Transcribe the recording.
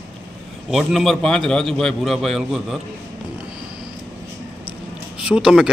Ward number 5, Rajubhai Bhurabhai Algotar. શું તમે?